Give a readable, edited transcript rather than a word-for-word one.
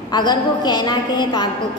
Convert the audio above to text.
अगर वो कहना कहे तो आपको।